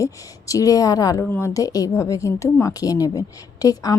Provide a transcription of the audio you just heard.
চিড়ে আর আলুর মধ্যে এইভাবে কিন্তু মাখিয়ে নেবেন। ঠিক।